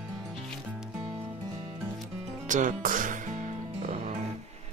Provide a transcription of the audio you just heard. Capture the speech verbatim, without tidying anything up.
Так.